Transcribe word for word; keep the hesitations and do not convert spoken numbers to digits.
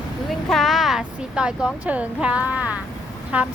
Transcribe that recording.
นึงค่ะสีต่อยกองเฉิงค่ะ ทำ。